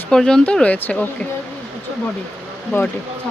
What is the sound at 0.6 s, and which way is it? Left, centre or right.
Speech, left.